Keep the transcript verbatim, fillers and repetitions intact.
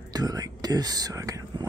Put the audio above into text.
Do it like this so I can.